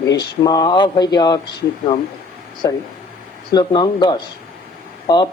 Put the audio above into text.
ভীষ্মাভয়াক্ষিতম, sorry, শ্লোক নং 10।